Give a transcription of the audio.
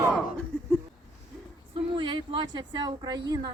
Сумує і плаче вся Україна.